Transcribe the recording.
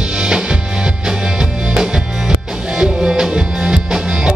(no speech)